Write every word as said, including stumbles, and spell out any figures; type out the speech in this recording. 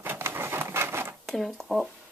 Then I've got